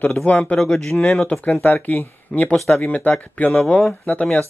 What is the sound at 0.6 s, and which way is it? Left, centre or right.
Speech, centre.